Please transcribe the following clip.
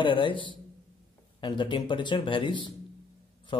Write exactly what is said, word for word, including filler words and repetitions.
Arise and the temperature varies.